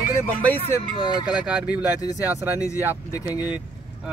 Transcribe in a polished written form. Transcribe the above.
बम्बई से कलाकार भी बुलाए थे, जैसे आसरानी जी आप देखेंगे,